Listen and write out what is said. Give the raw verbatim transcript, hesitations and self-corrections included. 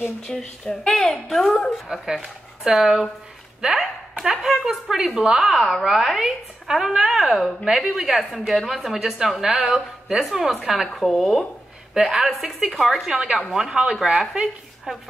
And Juicer. Hey, dude. Okay. So that that pack was pretty blah, right? I don't know. Maybe we got some good ones and we just don't know. This one was kind of cool. But out of sixty cards, you only got one holographic. Hope